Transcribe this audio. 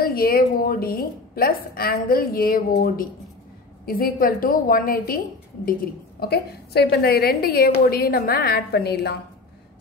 AOD plus angle AOD is equal to 180 degree. Okay, so இப்போ இந்த ரெண்டு AOD நம்ம ஆட் பண்ணிடலாம்.